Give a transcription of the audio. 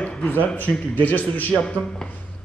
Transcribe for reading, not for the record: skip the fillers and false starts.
Güzel çünkü gece sürüşü yaptım.